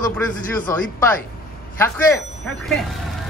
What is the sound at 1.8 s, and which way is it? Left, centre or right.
Speech, centre.